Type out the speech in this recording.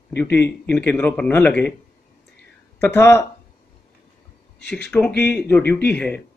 Duty इन केंद्रों पर न लगे तथा शिक्षकों की जो ड्यूटी है।